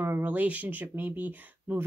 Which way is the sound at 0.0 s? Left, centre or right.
Right.